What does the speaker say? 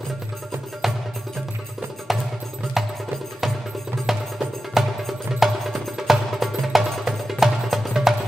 (no speech)